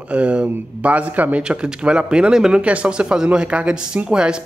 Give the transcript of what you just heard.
Basicamente, eu acredito que vale a pena. Lembrando que é só você fazendo uma recarga de R$ 5.